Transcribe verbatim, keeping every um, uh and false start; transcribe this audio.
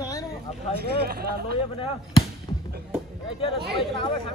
អភ័យទេលុយប៉ុណ្ណាអីទៀតស្វ័យក្តៅ។